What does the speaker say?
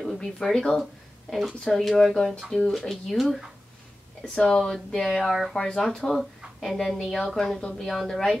It would be vertical, and so you are going to do a U, so they are horizontal, and then the yellow corners will be on the right.